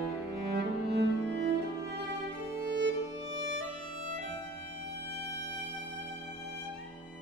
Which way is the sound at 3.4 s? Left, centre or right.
Right.